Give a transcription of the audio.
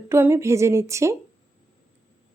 একটু আমি ভেজে নিচ্ছি।